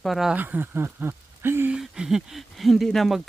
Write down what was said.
Para hindi na.